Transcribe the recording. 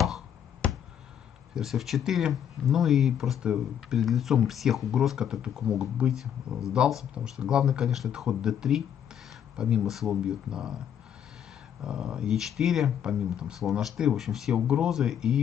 Ферзь f4. Ну и просто перед лицом всех угроз, которые только могут быть, сдался. Потому что главное, конечно, это ход d3. Помимо слон бьет на e4, помимо там слон h3, в общем, все угрозы. И